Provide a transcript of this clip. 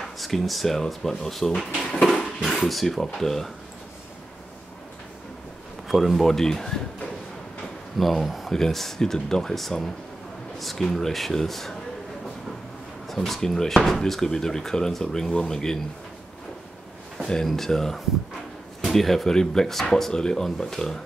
skin cells, but also inclusive of the foreign body. Now you can see the dog has some skin rashes. Some skin rashes. This could be the recurrence of ringworm again. And he did have very black spots earlier on, but